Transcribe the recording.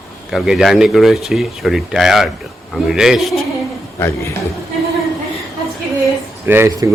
কালকে জার্নি করে এসেছি, শরীর টায়ার্ড, আমি রেস্ট আজকে। আজকে রেস্ট। রেস্ট।